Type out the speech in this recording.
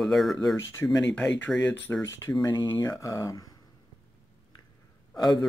There's too many patriots. There's too many other.